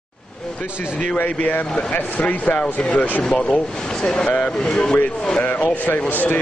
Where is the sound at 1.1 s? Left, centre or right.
Left.